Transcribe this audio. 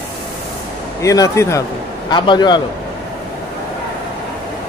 એ નથી થતું. આ બાજુ હાલો.